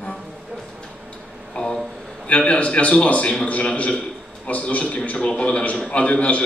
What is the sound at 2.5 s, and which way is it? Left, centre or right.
A man's voice, left.